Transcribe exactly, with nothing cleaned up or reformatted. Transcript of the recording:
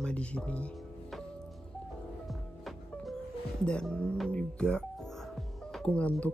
Di sini dan juga aku ngantuk.